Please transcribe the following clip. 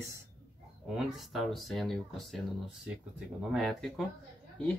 Onde está o seno e o cosseno no ciclo trigonométrico e